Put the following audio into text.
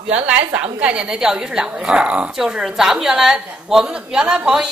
原来咱们概念那钓鱼是两回事儿，就是咱们原来我们原来朋友。